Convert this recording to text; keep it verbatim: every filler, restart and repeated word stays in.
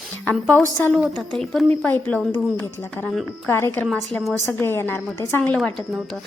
आणि पाऊस चालू होता तरी पण मी पाईप लावून धुवून घेतला, कारण कार्यक्रम असल्यामुळे सगळे येणार, मग ते चांगलं वाटत नव्हतं.